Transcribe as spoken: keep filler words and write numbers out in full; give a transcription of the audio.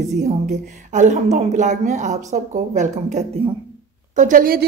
Busy होंगे। अलहमद home blog में आप सबको welcome कहती हूँ। तो चलिए जी।